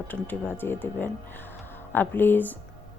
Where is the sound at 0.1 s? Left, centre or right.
Left.